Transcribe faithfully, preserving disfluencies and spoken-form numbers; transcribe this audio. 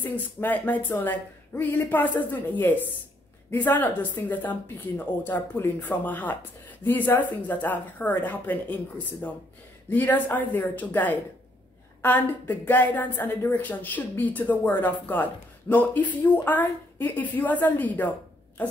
Things might, might sound like, really, pastors doing it? Yes. These are not just things that I'm picking out or pulling from a hat. These are things that I've heard happen in Christendom. Leaders are there to guide. And the guidance and the direction should be to the word of God. Now, if you are, if you as a leader, as